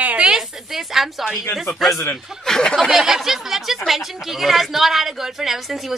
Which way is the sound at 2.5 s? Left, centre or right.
Centre.